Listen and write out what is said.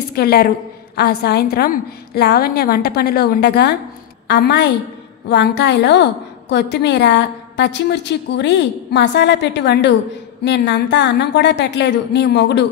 తీసుకెళ్లారు. ఆ సాయంత్రం లావణ్య వంట పనిలో ఉండగా, అమ్మాయి, వంకాయలో కొత్తిమీర పచ్చిమిర్చి కూరి మసాలా పెట్టి వండు, నిన్నంతా అన్నం కూడా పెట్టలేదు నీ మొగుడు.